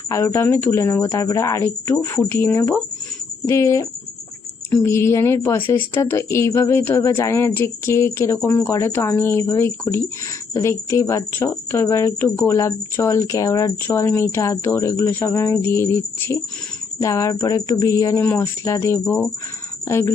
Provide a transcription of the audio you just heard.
আলুটা আমি তুলে নেবো। তারপরে আরেকটু ফুটিয়ে নেব। দিয়ে বিরিয়ানির প্রসেসটা তো এইভাবেই, তো এবার জানি না যে কে কীরকম করে, তো আমি এইভাবেই করি। তো দেখতেই পাচ্ছ। তো এবার একটু গোলাপ জল, কেওড়ার জল, মিঠা আতর এগুলো সব আমি দিয়ে দিচ্ছি। দেওয়ার পরে একটু বিরিয়ানি মশলা দেবো। এগুলো।